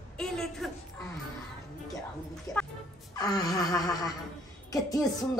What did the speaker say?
ए लेथुन। आहा, कते सुंदर।